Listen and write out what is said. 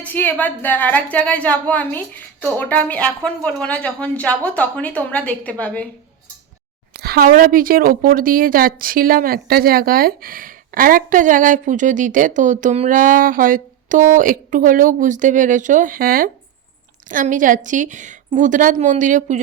এবার আর এক জায়গায় যাব আমি, তো ওটা আমি এখন বলবো না, যখন যাব তখনই তোমরা দেখতে পাবে। হাওড়া ব্রিজের ওপর দিয়ে যাচ্ছিলাম একটা জায়গায় আর একটা জায়গায় পুজো দিতে। তো তোমরা হয়তো একটু হলেও বুঝতে পেরেছো, হ্যাঁ আমি যাচ্ছি ভূতনাথ মন্দিরে পুজো।